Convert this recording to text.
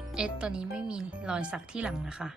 เอสตัวนี้ไม่มีรอยสักที่หลังนะคะ